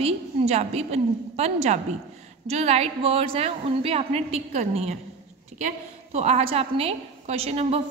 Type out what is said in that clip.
पंजाबी, पंजाबी। जो right words हैं उन पे आपने टिक करनी है, ठीक है। तो आज आपने क्वेश्चन नंबर